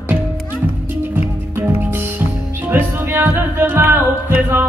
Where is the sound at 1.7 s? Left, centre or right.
Right.